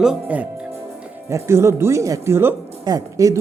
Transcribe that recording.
হলো 1, একটি হলো 2, একটি হলো 1। এই।